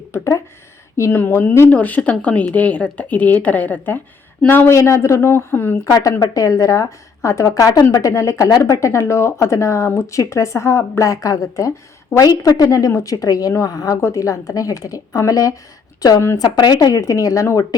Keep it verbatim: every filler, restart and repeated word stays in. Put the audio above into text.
ಇಟ್ಬಿಟ್ರೆ ಇನ್ನು ಮುಂದಿನ ವರ್ಷ ತನಕನೂ ಇದೇ ಇರುತ್ತೆ, ಇದೇ ಥರ ಇರುತ್ತೆ. ನಾವು ಏನಾದ್ರೂ ಕಾಟನ್ ಬಟ್ಟೆ ಅಲ್ದಿರ ಅಥವಾ ಕಾಟನ್ ಬಟ್ಟೆನಲ್ಲಿ ಕಲರ್ ಬಟ್ಟೆನಲ್ಲೋ ಅದನ್ನು ಮುಚ್ಚಿಟ್ರೆ ಸಹ ಬ್ಲ್ಯಾಕ್ ಆಗುತ್ತೆ. ವೈಟ್ ಬಟ್ಟೆನಲ್ಲಿ ಮುಚ್ಚಿಟ್ರೆ ಏನೂ ಆಗೋದಿಲ್ಲ ಅಂತಲೇ ಹೇಳ್ತೀನಿ. ಆಮೇಲೆ ಚ ಸಪ್ರೇಟಾಗಿ ಇಡ್ತೀನಿ ಎಲ್ಲನೂ ಒಟ್ಟಿಗೆ.